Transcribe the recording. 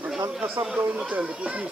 Na sam dół tędy, to jest.